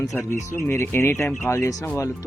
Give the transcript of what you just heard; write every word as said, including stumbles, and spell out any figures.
Service. మీరు any time call చేసినా వాళ్ళు.